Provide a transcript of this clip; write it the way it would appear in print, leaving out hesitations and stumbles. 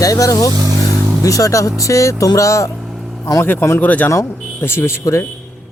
যাইবার হোক, বিষয়টা হচ্ছে তোমরা আমাকে কমেন্ট করে জানাও বেশি বেশি করে।